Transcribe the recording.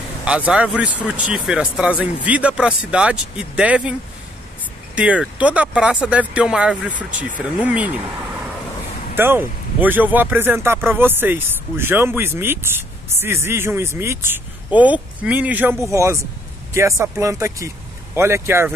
As árvores frutíferas trazem vida para a cidade e devem ter, toda a praça deve ter uma árvore frutífera, no mínimo. Então, hoje eu vou apresentar para vocês o Jambo Smith, Syzygium Smith ou Mini Jambo Rosa, que é essa planta aqui. Olha que árvore.